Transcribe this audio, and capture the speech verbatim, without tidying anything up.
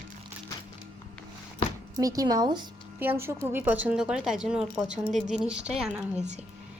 Mickey mouse Priyanshu খুবই পছন্দ করে, তাই জন্য ওর পছন্দের জিনিসটাই আনা হয়েছে।